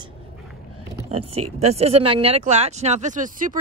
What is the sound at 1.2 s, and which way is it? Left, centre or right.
Speech, right.